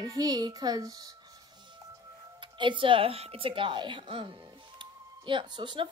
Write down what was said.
He, because it's a guy. Yeah, so Snuffy.